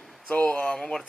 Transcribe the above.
So I'm going to